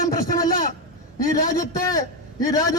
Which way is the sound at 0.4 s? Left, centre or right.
Left.